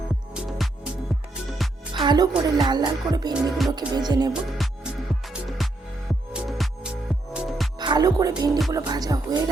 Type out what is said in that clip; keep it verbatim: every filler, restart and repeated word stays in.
ভালো করে লাল লাল করে ভেন্ডিগুলোকে ভেজে নেব। ভালো করে ভেন্ডিগুলো ভাজা হয়ে।